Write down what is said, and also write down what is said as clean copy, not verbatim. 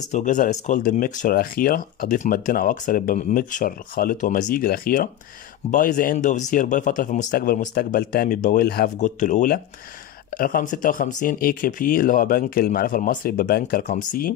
Together is called mixture الأخيرة، أضيف مادتين أو أكثر يبقى mixture خليط ومزيج الأخيرة. By the end of this year، by فترة في المستقبل، مستقبل تام يبقى will have got الأولى. رقم 56 EKB اللي هو بنك المعرفة المصري يبقى بنك رقم C.